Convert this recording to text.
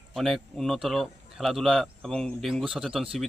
অনেক উন্নতর খেলাধুলা এবং ডেঙ্গু সচেতন শিবির।